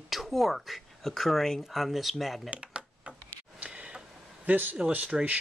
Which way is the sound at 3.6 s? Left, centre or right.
Centre.